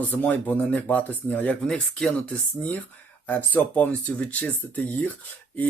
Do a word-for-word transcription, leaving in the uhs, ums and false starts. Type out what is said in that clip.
Зимою, бо на них багато снігу. Як в них скинути сніг, е, все повністю відчистити їх. І